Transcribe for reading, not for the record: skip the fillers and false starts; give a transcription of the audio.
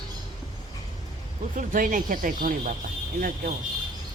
પૂછડું ધોઈ નાખે તો ઘણી બાપા, એને કેવો.